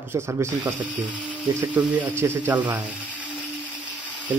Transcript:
उसे सर्विसिंग कर सकते हो। देख सकते हो ये अच्छे से चल रहा है।